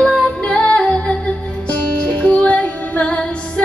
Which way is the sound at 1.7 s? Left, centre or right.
Left.